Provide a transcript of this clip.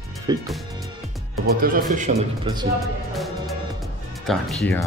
Feito. Eu vou até já fechando aqui pra cima. Tá aqui a